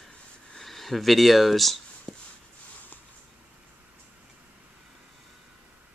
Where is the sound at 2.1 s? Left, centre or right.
Centre.